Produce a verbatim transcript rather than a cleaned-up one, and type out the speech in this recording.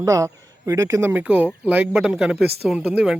Video కింద మీకు like button కనిపిస్తూ ఉంటుంది. వెంటనే.